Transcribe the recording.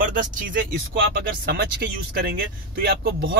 जबरदस्त चीज है। इसको आप अगर समझ के यूज करेंगे तो ये आपको बहुत।